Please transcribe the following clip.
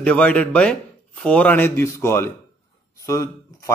Divided by 4 అనేది తీసుకోవాలి. So